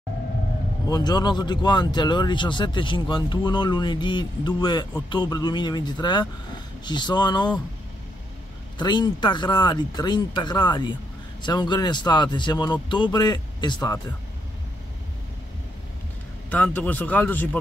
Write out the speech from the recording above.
Buongiorno a tutti quanti, alle ore 17:51, lunedì 2 ottobre 2023, ci sono 30 gradi, 30 gradi. Siamo ancora in estate, siamo in ottobre estate. Tanto questo caldo ci porta.